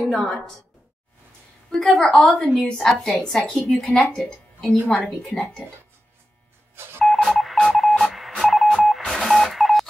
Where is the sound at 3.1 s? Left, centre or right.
Centre.